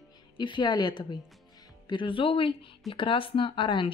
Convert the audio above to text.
и фиолетовый, бирюзовый и красно-оранжевый.